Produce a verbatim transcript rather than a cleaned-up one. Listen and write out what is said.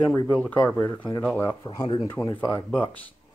Him rebuild the carburetor, clean it all out for a hundred and twenty-five bucks.